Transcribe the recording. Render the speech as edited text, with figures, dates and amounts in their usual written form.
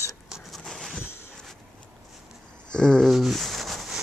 And.